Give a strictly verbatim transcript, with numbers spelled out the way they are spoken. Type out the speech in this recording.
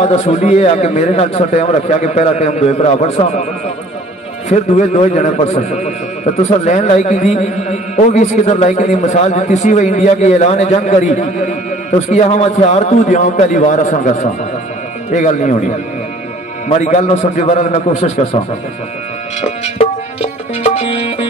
असूली ये है कि मेरे नाल तुसां टाइम रखा कि पहला टाइम दोए भरा पढ़सा, फिर दुए दो जने पढ़सन। तो तुसां लाइन लाई की दी, वो भी इस किधर लाई की दी, मिसाल दी सी वह इंडिया की ऐलान जंग करी तो उसकी हम हथियार तू दियां पहली बार असां करसां। ये गल नहीं होनी, मारी गल न समझे, बहरहाल मैं कोशिश करसां।